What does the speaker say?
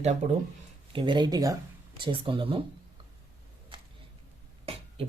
అప్పుడు వెరైటీగా చేసుకుందాము.